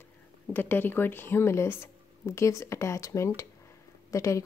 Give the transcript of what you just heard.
The pterygoid hamulus gives attachment. The